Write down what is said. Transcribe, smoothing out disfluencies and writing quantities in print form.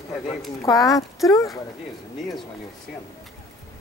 4. Agora veja, mesmo ali o centro.